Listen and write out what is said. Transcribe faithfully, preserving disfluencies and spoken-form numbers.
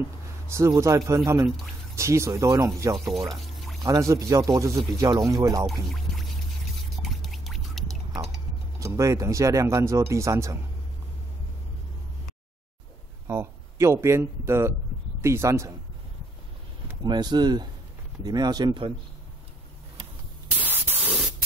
师傅在喷，他们漆水都会弄比较多了，啊，但是比较多就是比较容易会老皮。好，准备等一下晾干之后第三层。好，右边的第三层，我们也是里面要先喷。